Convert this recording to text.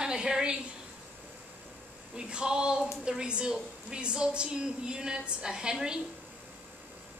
Of hairy. We call the resulting units a Henry.